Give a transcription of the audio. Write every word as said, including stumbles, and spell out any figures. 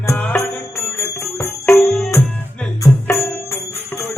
நாடு கூட குறிச்சி நெல் பொங்கிக்.